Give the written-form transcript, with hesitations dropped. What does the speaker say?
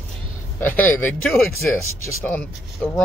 Hey, they do exist, just on the wrong.